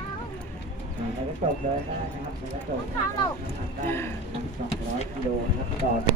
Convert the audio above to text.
ในกระจกเดินได้นะครับในกระจกน้ำหนักได้200 กิโลนะครับต่อ